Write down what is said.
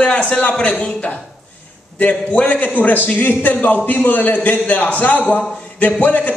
Hacer la pregunta. Después de que tú recibiste el bautismo de las aguas, después de que